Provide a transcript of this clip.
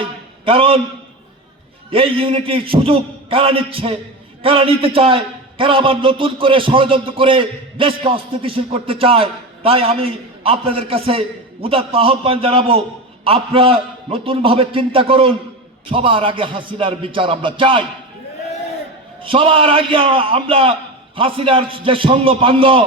কারণ এই ইউনিটির সুযোগ কারা নিচ্ছে, কারা নিতে চায়, কারা আবার নতুন করে ষড়যন্ত্র করে দেশকে অস্থিতিশীল করতে চায়। তাই আমি আপনাদের কাছে উদাত্ত আহ্বান জানাবো, আপনারা নতুনভাবে চিন্তা করুন। সবার আগে হাসিনার বিচার আমরা চাই। সবার আগে আমরা হাসিনার যে সঙ্গ পাঙ্গ।